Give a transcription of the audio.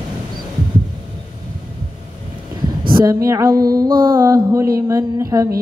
سمع الله لمن حمده.